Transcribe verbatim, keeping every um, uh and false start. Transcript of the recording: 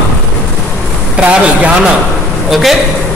Travel, Yana. Okay.